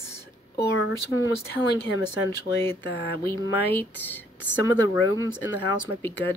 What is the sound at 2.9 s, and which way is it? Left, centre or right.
Speech, left.